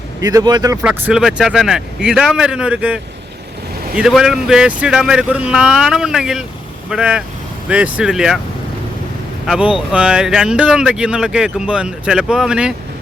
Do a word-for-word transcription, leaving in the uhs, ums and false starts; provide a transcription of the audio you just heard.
ഇതുപോലത്തെ ഫ്ലക്സുകൾ വെച്ചാൽ തന്നെ ഇടാൻ വരുന്നവർക്ക്, ഇതുപോലെ വേസ്റ്റ് ഇടാൻ വരുന്ന ഒരു നാണമുണ്ടെങ്കിൽ ഇവിടെ വേസ്റ്റ് ഇടില്ല. അപ്പോൾ രണ്ട് തന്തയ്ക്ക് എന്നുള്ള കേൾക്കുമ്പോൾ ചിലപ്പോൾ അവന്.